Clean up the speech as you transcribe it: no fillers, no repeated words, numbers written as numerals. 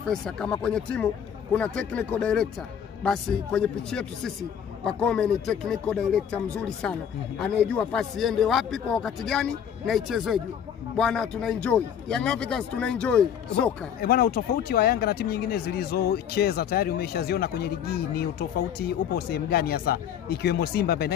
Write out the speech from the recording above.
Profesa, kama kwenye timu kuna technical director, basi kwenye pichi yetu sisi Pacome ni technical director mzuri sana, anayejua pasi iende wapi kwa wakati gani na ichezweje. Bwana, tuna enjoy Young Africans, tuna enjoy soka. Bwana, utofauti wa Yanga na timu nyingine zilizocheza tayari umeshaziona kwenye ligi, ni utofauti upo sehemu gani hasa, ikiwemo Simba ambaye?